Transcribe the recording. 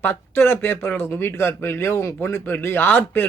பத்திர பேப்பரில் உங்கள் வீட்டுக்கார் பேர்லையோ உங்கள் பொண்ணு பேர்லையோ யார் பேர்.